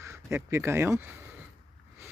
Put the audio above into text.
Jak biegają.